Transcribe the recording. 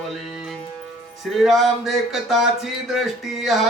श्रीराम देखताची दृष्टी.